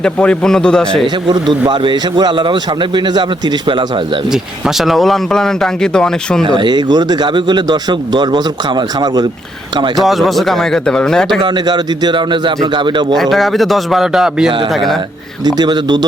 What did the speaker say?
এটা পরিপূর্ণ দুধ আসে। এইসব গরুর দুধ বাড়বে, এইসব গরু আল্লাহর রহমতের সামনে পিনে যে আপনার 30 প্লাস হয়ে যাবে। জি মাশাআল্লাহ, ওলান পালানের টাঙ্কি তো অনেক সুন্দর। হ্যাঁ, এই গরুতে গাভী করলে দর্শক 10 বছর খামার করে কামাই 10 বছর কামাই করতে পারবেন। একটা রাউন্ডে গাড়ি, দ্বিতীয় রাউন্ডে যে আপনার গাভীটা বড় একটা গাভীতে 10-12টা বিয়েতে থাকে না? দ্বিতীয় বারে দুধ।